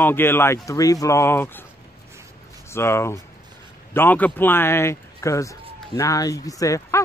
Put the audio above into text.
Gonna get like 3 vlogs. So don't complain, cause now you can say, I